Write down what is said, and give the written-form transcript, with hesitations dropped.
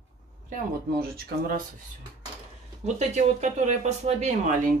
Прям вот ножичком раз и все. Вот эти вот, которые послабее, маленькие.